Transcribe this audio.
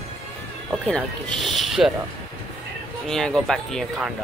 Okay, now just shut up. You gotta go back to your condo.